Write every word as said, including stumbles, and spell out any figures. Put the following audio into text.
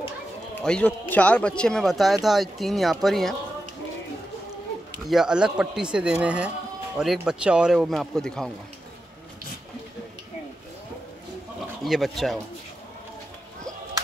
और ये जो चार बच्चे मैं बताया था, तीन यहाँ पर ही हैं, ये अलग पट्टी से देने हैं और एक बच्चा और है, वो मैं आपको दिखाऊंगा। ये बच्चा है वो।